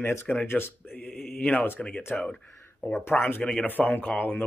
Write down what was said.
It's going to just, you know, it's going to get towed. Or Prime's going to get a phone call and they'll